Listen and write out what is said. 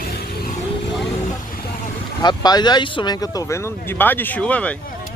Rapaz, é isso mesmo que eu tô vendo. Debaixo de chuva, velho.